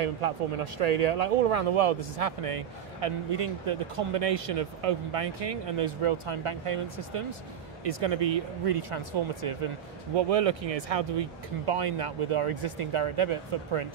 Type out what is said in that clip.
Payment platform in Australia, like all around the world this is happening. And we think that the combination of open banking and those real-time bank payment systems is going to be really transformative. And what we're looking at is how do we combine that with our existing direct debit footprint.